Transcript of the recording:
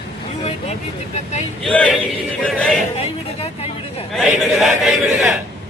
யுஐடிடி திட்டத்தை கைவிடுக, கைவிடுக, கைவிடுக, கைவிடுக.